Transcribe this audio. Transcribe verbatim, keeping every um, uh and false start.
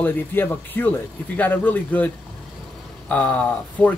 If you have a Q L E D, if you got a really good uh, four